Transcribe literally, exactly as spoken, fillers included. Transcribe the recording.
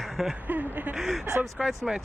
Subscribe to my